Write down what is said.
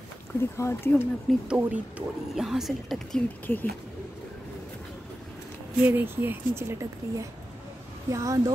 आपको दिखाती हूँ मैं अपनी तोरी, तोरी यहाँ से लटकती हुई दिखेगी। ये देखिए नीचे लटक रही है। यहाँ दो।